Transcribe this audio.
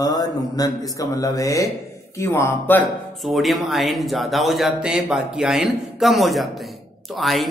अनुनन इसका मतलब है कि वहां पर सोडियम आयन ज्यादा हो जाते हैं, बाकी आयन कम हो जाते हैं। तो आयन।